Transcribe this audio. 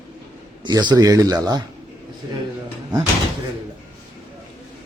ಹೆಸರು ಹೇಳಿಲ್ಲ ಅಲ್ಲ? ಹೆಸರು ಹೇಳಿಲ್ಲ. ಹೆಸರು ಹೇಳಿಲ್ಲ.